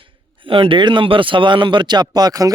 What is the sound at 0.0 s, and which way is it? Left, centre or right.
Speech, right.